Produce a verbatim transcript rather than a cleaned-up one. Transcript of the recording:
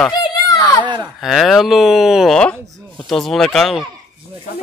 Hello, ó. Os molecados.